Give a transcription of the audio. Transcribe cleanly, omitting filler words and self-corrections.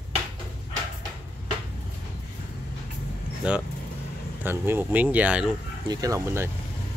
Đó, thành nguyên một miếng dài luôn như cái lòng bên này.